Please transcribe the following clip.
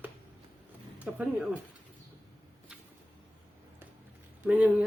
กับข้าวเหนียว มันยัง